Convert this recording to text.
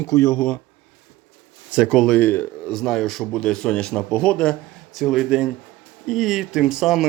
Його. Це коли знаю, що буде сонячна погода цілий день. І тим самим.